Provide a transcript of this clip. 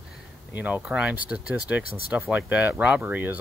You know, crime statistics and stuff like that. Robbery is